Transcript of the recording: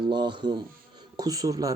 Allah'ım kusurlar.